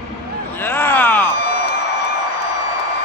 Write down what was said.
Yeah!